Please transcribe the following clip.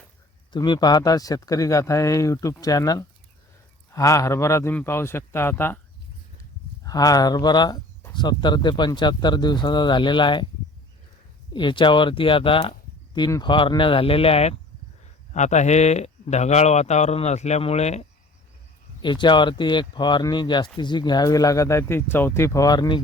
तुम्ही पाहता शेतकरी गाथा हे यूट्यूब चॅनल. हा हरभरा तुम्ही पाहू शकता. आता हा हरभरा 70 ते 75 दिवसाचा झालेला आहे. याच्यावरती आता 3 फवारण्या झालेल्या आहेत. आता हे ढगाळ वातावरण असल्यामुळे याच्यावरती एक फवारणी जास्तीची घ्यावी लागत आहे. ती चौथी फवारणी.